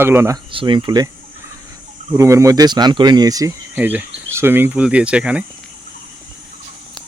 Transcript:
লাগলো না সুইমিং পুলে, রুমের মধ্যে স্নান করে নিয়েছি। এই যে সুইমিং পুল দিয়েছে এখানে।